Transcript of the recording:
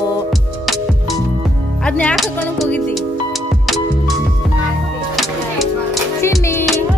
ಅದನ್ನ ಯಾಕೆ ಹಾಕೊಂಡ್ ಹೋಗಿದ್ದಿ ಚಿನ್ನಿ?